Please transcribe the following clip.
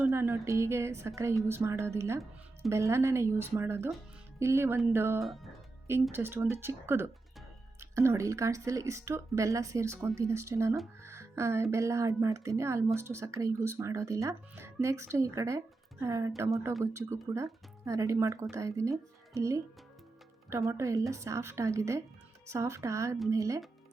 ನಾನು ಟೀಗೆ ಸಕ್ಕರೆ ಯೂಸ್ ಮಾಡೋದಿಲ್ಲ, ಬೆಲ್ಲನೇ ಯೂಸ್ ಮಾಡೋದು. ಇಲ್ಲಿ ಒಂದು ಇಂಚಷ್ಟು, ಒಂದು ಚಿಕ್ಕದು ನೋಡಿ, ಇಲ್ಲಿ ಕಾಣಿಸ್ತಿಲ್ಲ, ಇಷ್ಟು ಬೆಲ್ಲ ಸೇರಿಸ್ಕೊತೀನಿ ಅಷ್ಟೇ ನಾನು. ಬೆಲ್ಲ ಆ್ಯಡ್ ಮಾಡ್ತೀನಿ, ಆಲ್ಮೋಸ್ಟು ಸಕ್ಕರೆ ಯೂಸ್ ಮಾಡೋದಿಲ್ಲ. ನೆಕ್ಸ್ಟ್ ಈ ಕಡೆ ಟೊಮೊಟೊ ಗೊಜ್ಜಿಗೂ ಕೂಡ ರೆಡಿ ಮಾಡ್ಕೋತಾ ಇದ್ದೀನಿ. ಇಲ್ಲಿ ಟೊಮೊಟೊ ಎಲ್ಲ ಸಾಫ್ಟ್ ಆಗಿದೆ. ಸಾಫ್ಟ್ ಆದಮೇಲೆ.